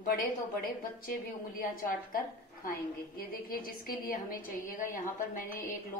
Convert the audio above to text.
बड़े तो बड़े बच्चे भी उंगलियां चाट कर खाएंगे। ये देखिए, जिसके लिए हमें चाहिएगा, यहाँ पर मैंने एक।